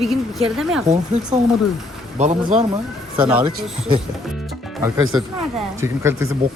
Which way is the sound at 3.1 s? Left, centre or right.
Centre.